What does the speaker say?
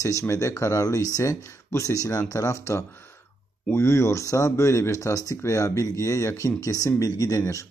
Seçmede kararlı ise, bu seçilen taraf da uyuyorsa böyle bir tasdik veya bilgiye yakin, kesin bilgi denir.